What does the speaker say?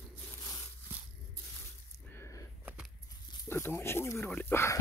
Это мы еще не вырвали.